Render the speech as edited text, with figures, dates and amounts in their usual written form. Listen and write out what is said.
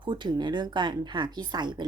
พูดถึงในเรื่องการหาพิสัยไป